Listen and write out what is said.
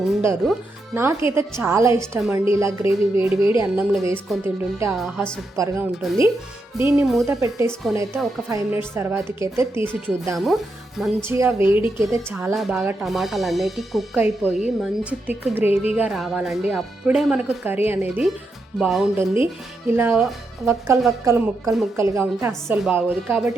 ఉండరు. నాకైతే చాలా ఇష్టం అండి ఇలా గ్రేవీ వేడి వేడి అన్నంలో వేసుకొని తింటుంటే ఆహా సూపర్గా ఉంటుంది. దీన్ని మూత పెట్టేసుకొని అయితే ఒక 5 మినిట్స్ తర్వాతకైతే తీసి చూద్దాము. మంచిగా వేడికైతే చాలా బాగా టమాటాలు అనేటివి కుక్ అయిపోయి మంచి థిక్ గ్రేవీగా రావాలండి. అప్పుడే మనకు కర్రీ అనేది బాగుంటుంది. ఇలా వక్కలు వక్కలు ముక్కలు ముక్కలుగా ఉంటే అస్సలు బాగోదు. కాబట్టి.